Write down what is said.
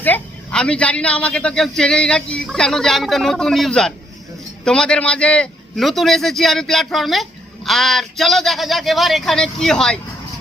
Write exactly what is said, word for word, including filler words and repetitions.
আমি জানি না, আমাকে তো কেউ চেনেই না কি কেন যে আমি তো নতুন ইউজার, তোমাদের মাঝে নতুন এসেছি আমি প্ল্যাটফর্মে। আর চলো দেখা যাক এবার এখানে কি হয়।